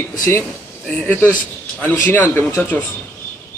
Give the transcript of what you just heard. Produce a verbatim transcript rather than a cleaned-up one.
¿Sí? Eh, esto es alucinante, muchachos.